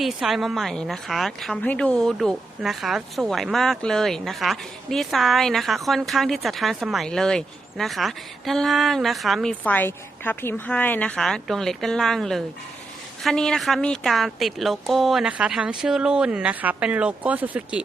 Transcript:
ดีไซน์มาใหม่นะคะทำให้ดูดุนะคะสวยมากเลยนะคะ ดีไซน์นะคะค่อนข้างที่จะทันสมัยเลยนะคะ ด้านล่างนะคะมีไฟทับทิมให้นะคะ ดวงเล็กด้านล่างเลย คันนี้นะคะมีการติดโลโก้นะคะ ทั้งชื่อรุ่นนะคะ เป็นโลโก้ซูซูกิ